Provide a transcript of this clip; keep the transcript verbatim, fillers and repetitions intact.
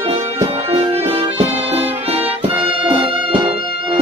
(no speech)